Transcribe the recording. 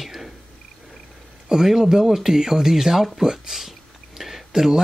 Availability of these outputs that allow